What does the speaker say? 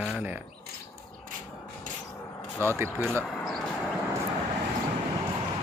เนี่ย ล้อติดพื้นแล้ว